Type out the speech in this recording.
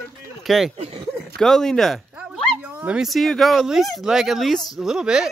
Okay, go, Linda. Let me see you go at least a little bit.